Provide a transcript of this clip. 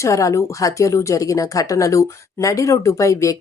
హత్యలు జరిగిన ఘటనలు, నడిరోడ్డుపై.